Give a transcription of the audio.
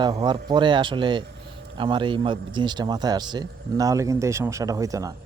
হওয়ার পরে আসলে আমার এই জিনিসটা মাথায় আসছে, না হলে কিন্তু এই সমস্যাটা হইতো না।